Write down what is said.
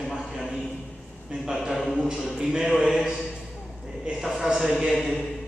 Temas que a mí me impactaron mucho. El primero es esta frase de Goethe.